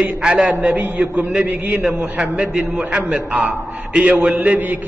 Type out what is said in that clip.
Calaa nebiyikum, nebigiina Muxammedin, Muxamed ah, iyo waladii.